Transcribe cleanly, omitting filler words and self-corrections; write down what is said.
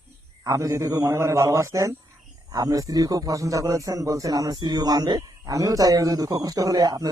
আপনি যেহেতু মনে মনে ভালোবাসতেন, আপনার স্ত্রী খুব প্রশংসা করেছেন, বলছেন আপনার স্ত্রীও মানবে। আমিও চাই যদি দুঃখ কষ্ট হলে আপনার।